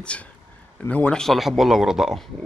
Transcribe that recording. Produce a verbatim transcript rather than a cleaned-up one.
إن هو نحصل على حب الله ورضاه.